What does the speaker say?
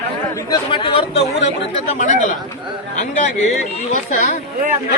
Business ಮಾಡ್ತೀವಿ ಹೊರತು ಊರ ಅಭಿವೃದ್ಧಿ ಅಂತ ಮಾಡಂಗಿಲ್ಲ. ಹಂಗಾಗಿ ಈ ವರ್ಷ.